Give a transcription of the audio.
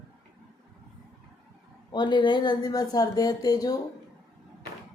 Only 9 animals are there, Teju.